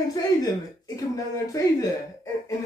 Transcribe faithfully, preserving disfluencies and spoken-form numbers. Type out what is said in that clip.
Een tweede. Ik heb nou een tweede. En, en